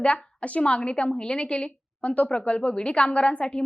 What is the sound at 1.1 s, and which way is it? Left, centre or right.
A woman's voice, left.